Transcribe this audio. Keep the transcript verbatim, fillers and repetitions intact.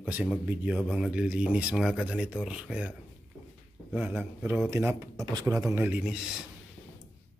Kasi mag-video habang naglilinis mga ka-janitor. Kaya ito na lang. Pero tinap tapos ko na itong nalinis.